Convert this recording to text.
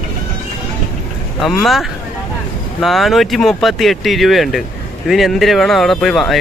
അമ്മ 438 രൂപയുണ്ട്. ഇതിന് എന്തിനു വേണം അവിടെ പോയി.